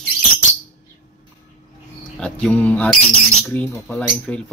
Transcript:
At yung ating green opaline pale.